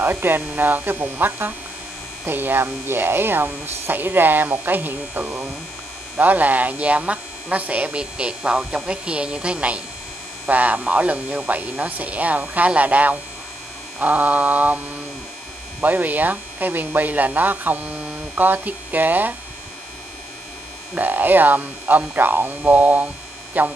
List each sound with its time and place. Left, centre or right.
0.0 s speech: right
15.8 s speech: right
20.9 s speech: right